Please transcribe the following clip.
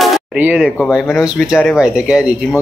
ये देखो भाई, मैंने उस बेचारे भाई ते कह दी थी।